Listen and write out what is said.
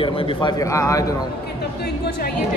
Maybe 5 years. I don't know. तब तो इनको चाहिए।